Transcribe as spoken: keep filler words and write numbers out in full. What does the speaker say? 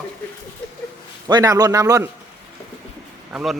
เฮ้ยน้ำล้นน้ำล้น น้ำล้น